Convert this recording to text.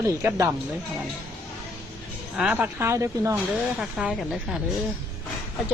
หลีกับดำเลยค่ะมัน ทักทายเด้อพี่น้องเด้อทักทายกันเด้อค่ะเด้อ